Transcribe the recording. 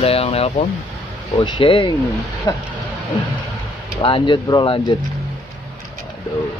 Ada yang nelpon? Pusing. Lanjut bro, lanjut. Aduh.